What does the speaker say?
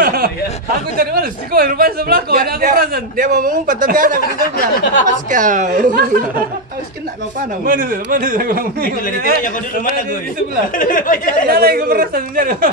Aku cari mana? Si kau rupanya sebelah kau, ada aku perasan. Dia mau mengumpat tapi ada di sebelah. Pas kau. Harus kena kau panah. Mana tu? Mana tu? Itu lah ditengoknya kau dulu mana kau? Di sebelah. Ada lagi kau perasan mencari.